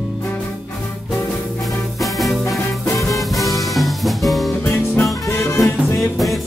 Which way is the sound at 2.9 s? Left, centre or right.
Left.